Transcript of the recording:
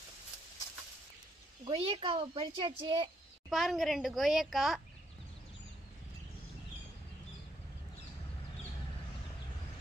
கொய்யக்காவை பறிச்சாச்சு. பாருங்க, 2 கொய்யக்காய்.